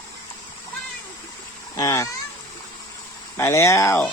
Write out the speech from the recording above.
ไปแล้ว